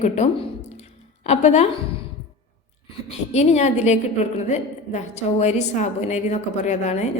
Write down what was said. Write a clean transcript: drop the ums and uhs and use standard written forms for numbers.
കിട്ടും. അപ്പോൾ ഇതാ ഇനി ഞാൻ ഇതിലേക്ക് ഇട്ട് കൊടുക്കുന്നത് ഇതാ ചവ്വരി, സാബുനരി എന്നൊക്കെ പറയും, അതാണ്.